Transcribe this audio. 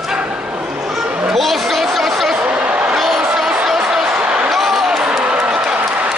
おしよしよしよしよしよしよしよし。